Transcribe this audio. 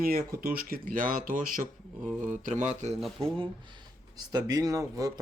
Котушки для того, щоб тримати напругу стабільно в.